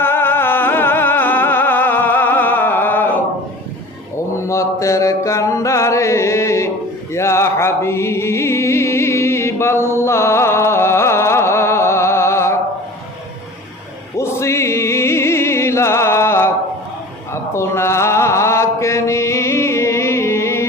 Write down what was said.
উম্মতের কান্ডারে ইয়া হাবিবাল্লাহ, উসিলা আপনাকে।